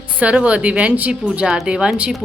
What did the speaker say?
सर्व दिव्यांची पूजा, देवांची.